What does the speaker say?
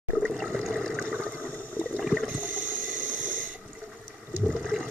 (no speech)